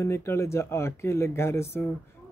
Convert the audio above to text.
निकल जा अकेले घर सो।